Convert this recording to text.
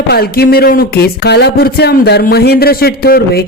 पालखी मिरवणुकीस खालापूरचे आमदार महेंद्र शेठ थोरवे.